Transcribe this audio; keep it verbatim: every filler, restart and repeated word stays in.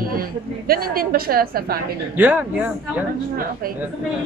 Ganun din ba siya sa family? Yeah, yeah, yeah. Ah, okay. Yeah.